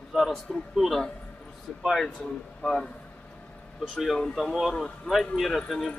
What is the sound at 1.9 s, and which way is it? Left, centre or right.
Speech, centre.